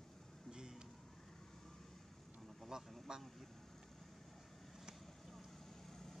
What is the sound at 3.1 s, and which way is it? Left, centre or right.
Speech, right.